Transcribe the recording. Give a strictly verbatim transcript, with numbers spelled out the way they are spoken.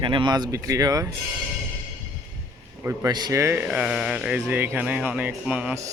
এখানে মাছ বিক্রি হয় ওই পাশে, আর এই যে এখানে অনেক মাছ।